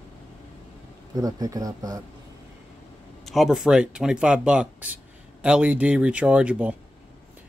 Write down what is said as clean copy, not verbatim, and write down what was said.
Where did I pick it up at? Harbor Freight, 25 bucks. LED rechargeable.